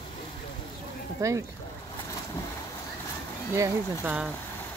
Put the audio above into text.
I think. Yeah, he's in 5.